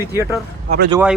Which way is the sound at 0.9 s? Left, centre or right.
Centre.